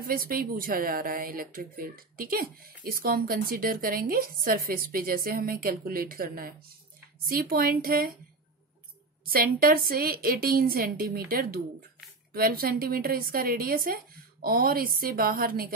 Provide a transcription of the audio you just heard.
Surface पे ही पूछा जा रहा है इलेक्ट्रिक फील्ड, ठीक है। इसको हम कंसीडर करेंगे सरफेस पे, जैसे हमें कैलकुलेट करना है। सी पॉइंट है सेंटर से 18 सेंटीमीटर दूर, 12 सेंटीमीटर इसका रेडियस है और इससे बाहर निकल।